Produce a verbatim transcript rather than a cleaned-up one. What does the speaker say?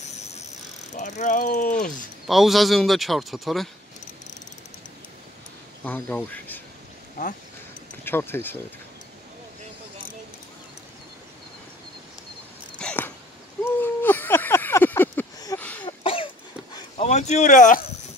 პარაუზ. პაუზაზე უნდა ჩავრთო, თორე? აჰა, გაუშვი ისე. ა? ჩავრთე ისე ვეთქვა. ავანტიურა!